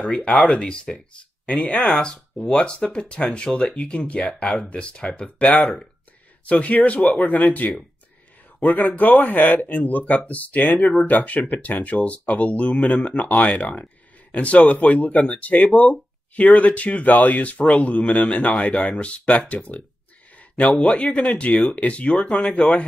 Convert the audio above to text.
Out of these things. And he asks, what's the potential that you can get out of this type of battery? So here's what we're going to do. We're going to go ahead and look up the standard reduction potentials of aluminum and iodine. And so if we look on the table, here are the two values for aluminum and iodine respectively. Now what you're going to do is you're going to go ahead